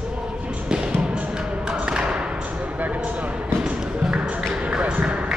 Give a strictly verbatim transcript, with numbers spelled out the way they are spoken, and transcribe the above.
Get back in the zone. Deep breath.